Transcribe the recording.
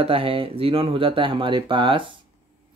जाता है, जीनॉन हो जाता है हमारे पास।